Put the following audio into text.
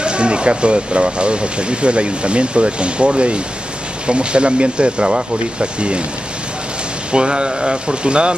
Sindicato de Trabajadores al servicio del Ayuntamiento de Concordia. ¿Y cómo está el ambiente de trabajo ahorita aquí en? Pues afortunadamente.